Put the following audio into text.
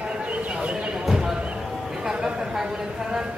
Esta plaza está conectada.